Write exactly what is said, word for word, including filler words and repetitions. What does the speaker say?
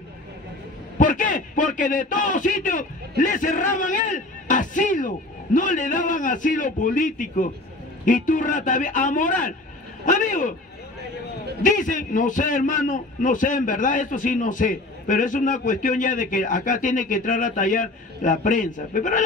¿Por qué? Porque de todo sitio le cerraban el asilo, no le daban asilo político. Y tú, rata, amoral. Amigo, dicen, no sé, hermano, no sé, en verdad, eso sí no sé. Pero es una cuestión ya de que acá tiene que entrar a tallar la prensa. Pero